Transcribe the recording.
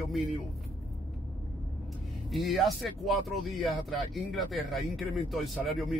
Mínimo. Y hace 4 días atrás, Inglaterra incrementó el salario mínimo.